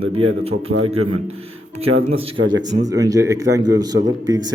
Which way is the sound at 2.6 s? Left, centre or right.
Right.